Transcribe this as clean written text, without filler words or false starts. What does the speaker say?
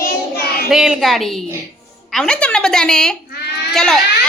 રેલગાડી. આવડે તમને બધાને? ચલો.